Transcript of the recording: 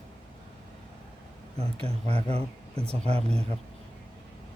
ก็แกะออกมาก็เป็นสภาพนี้ครับ